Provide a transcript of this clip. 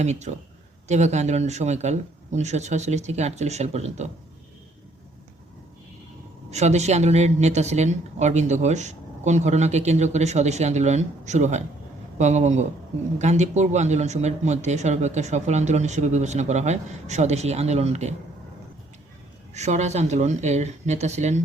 মিত্র। তেভাগা আন্দোলনের সময়কাল 1946 থেকে 48 সাল পর্যন্ত। স্বদেশী আন্দোলনের নেতা ছিলেন অরবিন্দ ঘোষ। কোন ঘটনাকে কেন্দ্র করে স্বদেশী আন্দোলন শুরু হয়? বঙ্গভঙ্গ। গান্ধী পূর্ব আন্দোলনসমূহের মধ্যে সর্বাপেক্ষা সফল আন্দোলন হিসেবে বিবেচনা করা হয় স্বদেশী আন্দোলনকে। স্বরাজ আন্দোলন এর নেতা ছিলেন।